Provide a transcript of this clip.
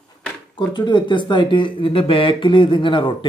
കുറച്ചുകൂടി വ്യത്യസ്തമായിട്ട് ഇതിന്റെ ബാക്കിൽ ഇതിങ്ങനെ റൊട്ടേറ്റ്.